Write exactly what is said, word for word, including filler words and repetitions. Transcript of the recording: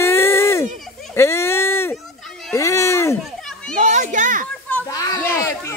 Y, y, y. No, ya. Dale.